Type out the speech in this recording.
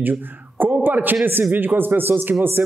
Compartilhe esse vídeo com as pessoas que você